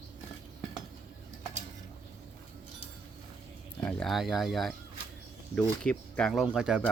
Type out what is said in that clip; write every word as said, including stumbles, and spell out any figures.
อ่ะย้ายย้ายย้าย ดูคลิปกลางร่มก็จะแบบ